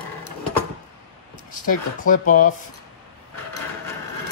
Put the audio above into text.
Let's take the clip off.